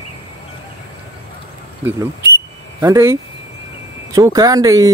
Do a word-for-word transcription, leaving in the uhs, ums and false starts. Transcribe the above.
Nggih lho. Ganti. Suganti.